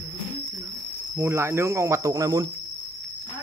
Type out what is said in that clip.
Mun lại nướng con bạch tuộc này Mun.